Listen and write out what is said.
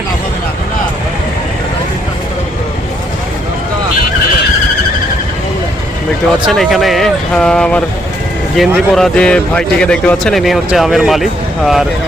দেখতে পাচ্ছেন এখানে আমার গেঞ্জি পরা যে ভাইটিকে দেখতে পাচ্ছেন, ইনি হচ্ছে আমের মালিক। আর